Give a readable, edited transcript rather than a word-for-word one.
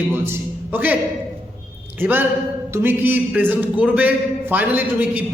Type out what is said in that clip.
বলছি। ওকে, এবার তুমি কি প্রেজেন্ট করবে, ফাইনালি তুমি কি।